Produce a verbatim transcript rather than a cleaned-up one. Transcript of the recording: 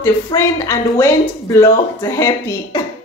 A friend and went blocked happy.